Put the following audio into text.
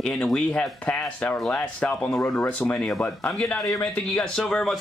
And we have passed our last stop on the road to WrestleMania. But I'm getting out of here, man. Thank you guys so very much.